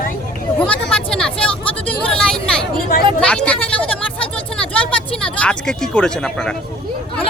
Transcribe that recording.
ঘুমাতে পারছে না সে, কতদিন ধরে লাইন নাই। লাইন না থাকলে আমাদের মার্শাল চলছে না, জল পাচ্ছি না, জল। আজকে কি করেছেন আপনারা? আমরা।